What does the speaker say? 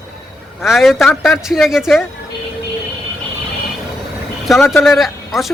এই তার টার ছিঁড়ে গেছে, চলাচলের।